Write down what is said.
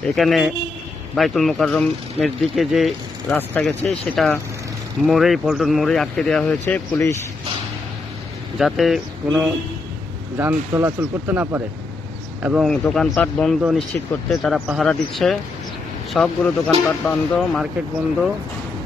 এখানে বাইতুল মোকাররমের দিকে যে রাস্তা গেছে সেটা মোড়েই, পল্টন মোড়েই আটকে দেওয়া হয়েছে পুলিশ, যাতে কোনো যান চলাচল করতে না পারে এবং দোকানপাট বন্ধ নিশ্চিত করতে তারা পাহারা দিচ্ছে। সবগুলো দোকানপাট বন্ধ, মার্কেট বন্ধ।